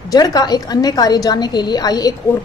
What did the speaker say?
जड़ का एक अन्य कार्य जानने के लिए आइए एक और।